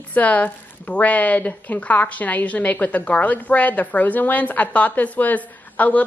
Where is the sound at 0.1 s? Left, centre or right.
Left.